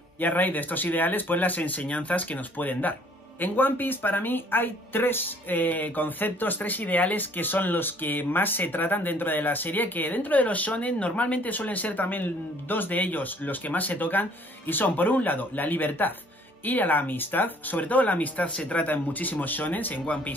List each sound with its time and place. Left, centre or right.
0.2 s speech: left